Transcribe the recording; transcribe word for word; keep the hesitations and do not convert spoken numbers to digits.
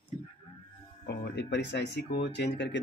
और एक बार इस आईसी को चेंज करके।